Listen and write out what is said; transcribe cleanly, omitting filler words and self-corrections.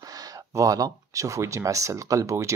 Voilà، شوفوا يجي معسل القلب ويجي.